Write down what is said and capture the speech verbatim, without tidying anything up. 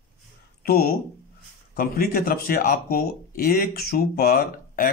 तो कंपनी की तरफ से आपको एक शू पर।